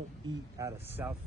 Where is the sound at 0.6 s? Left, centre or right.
Centre.